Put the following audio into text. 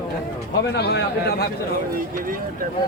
হবে না ভাই, আপনি যা ভাবছেন হবে না।